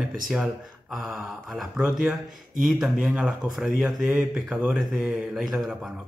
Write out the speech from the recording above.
Especial a las próteas y también a las cofradías de pescadores de la isla de La Palma.